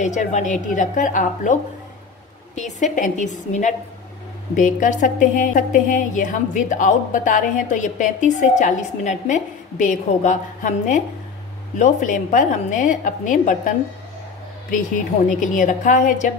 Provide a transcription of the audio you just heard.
Temperature 180 रखकर आप लोग 30 से 35 मिनट बेक कर सकते हैं। ये हम विद आउट बता रहे हैं, तो ये 35 से 40 मिनट में बेक होगा। हमने लो फ्लेम पर हमने अपने बर्तन प्री हीट होने के लिए रखा है। जब